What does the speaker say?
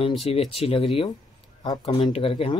सी भी अच्छी लग रही हो आप कमेंट करके हमें।